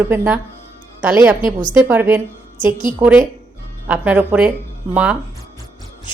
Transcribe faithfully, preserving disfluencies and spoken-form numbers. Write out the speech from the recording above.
করবেন না, তাহলেই আপনি বুঝতে পারবেন যে কি করে আপনার ওপরে মা।